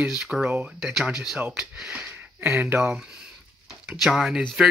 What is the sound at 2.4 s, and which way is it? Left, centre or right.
Speech, right.